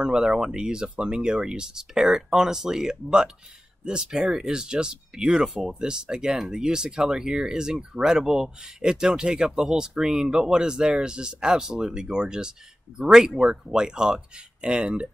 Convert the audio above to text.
Whether I wanted to use a flamingo or use this parrot, honestly, but this parrot is just beautiful. This, again, the use of color here is incredible. It don't take up the whole screen, but what is there is just absolutely gorgeous. Great work, Whitehawk. And